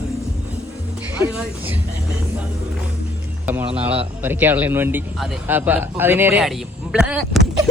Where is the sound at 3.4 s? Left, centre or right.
Centre.